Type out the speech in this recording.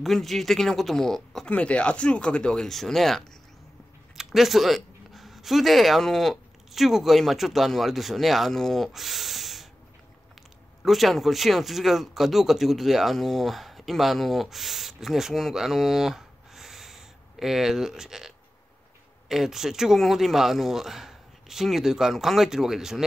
軍事的なことも含めて圧力をかけたわけですよね。で、それで、中国が今ちょっとあれですよね、ロシアのこれ支援を続けるかどうかということで、今、ですね、そこの、中国の方で今、審議というか、考えてるわけですよね。